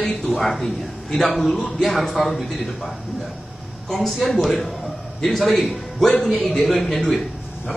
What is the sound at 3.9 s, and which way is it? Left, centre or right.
A man's voice, centre.